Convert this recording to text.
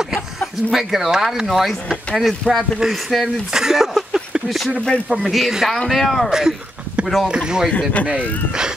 It's making a lot of noise and it's practically standing still. This should have been from here down there already with all the noise it made.